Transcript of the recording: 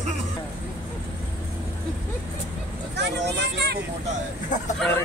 इसका रौला जो है वो मोटा है।